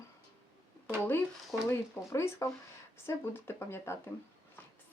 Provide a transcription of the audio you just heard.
полив, коли побризкав, все будете пам'ятати.